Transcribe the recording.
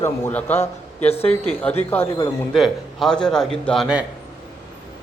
ಮೂಲಕ ಎಸ್ಐಟಿ ಅಧಿಕಾರಿಗಳ ಮುಂದೆ ಹಾಜರಾಗಿದ್ದಾನೆ.